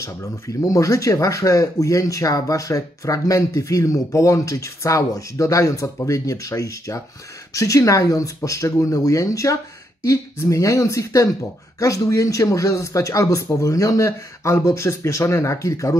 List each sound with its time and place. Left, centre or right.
0.0 s speech: left